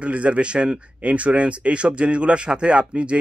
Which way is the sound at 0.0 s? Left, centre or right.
Right.